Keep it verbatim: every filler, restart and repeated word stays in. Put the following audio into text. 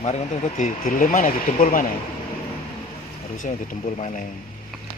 Mari untuk itu di dilem mana, didempul mana? Harusnya didempul mana?